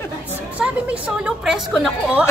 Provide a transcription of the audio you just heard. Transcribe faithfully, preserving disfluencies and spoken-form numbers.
Sabi may solo press con ako, oh.